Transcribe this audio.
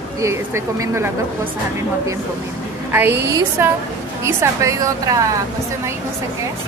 Y estoy comiendo las dos cosas al mismo tiempo, miren. Ahí Isa ha pedido otra cuestión ahí, no sé qué es.